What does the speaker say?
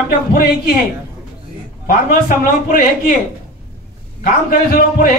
पूरे एक ही है, फार्मर्स हम लोग पूरे एक ही है, काम करे से लोग पूरे।